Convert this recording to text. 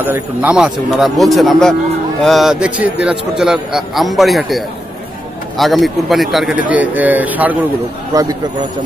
বাজার একটু নামা আছে ওনারা বলছেন। আমরা দেখছি দিনাজপুর জেলার আমবাড়িহাটে আগামী কুরবানির টার্গেটে যে ষাঁড় গরুগুলো ক্রয় বিক্রয় করা হচ্ছে।